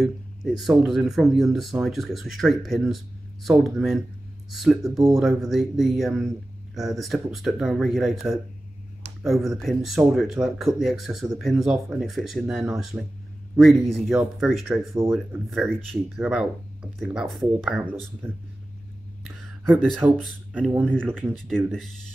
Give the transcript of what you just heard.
It solders in from the underside, just get some straight pins, solder them in, slip the board over the step up step down regulator over the pin, solder it to that, cut the excess of the pins off, and it fits in there nicely. Really easy job, very straightforward, and very cheap. They're about, I think, about £4 or something. Hope this helps anyone who's looking to do this.